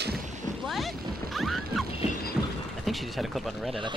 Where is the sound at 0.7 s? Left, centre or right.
Centre.